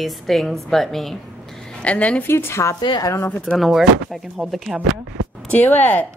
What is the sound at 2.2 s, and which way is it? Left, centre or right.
Speech, left.